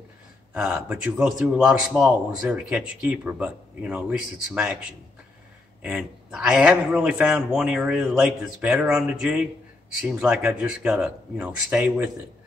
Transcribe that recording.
But you go through a lot of small ones there to catch a keeper, but, you know, at least it's some action. And I haven't really found one area of the lake that's better on the jig. Seems like I just gotta, you know, stay with it.